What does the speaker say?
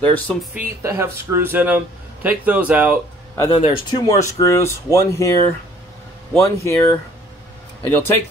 There's some feet that have screws in them. Take those out. And then there's two more screws, one here, one here, and you'll take